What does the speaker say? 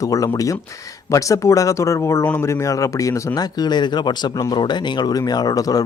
கொள்ள முடியும். வாட்ஸ்அப் ஊடாக தொடர்பு கொள்ளணும் உரிமையாளர் அப்படின்னு சொன்னால் கீழே இருக்கிற வாட்ஸ்அப் நம்பரோட நீங்கள் உரிமையாளரோட தொடர்பு.